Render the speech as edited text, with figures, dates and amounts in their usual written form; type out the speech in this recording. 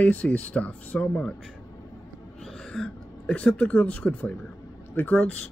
Stacy's stuff so much. Except the grilled squid flavor. The grilled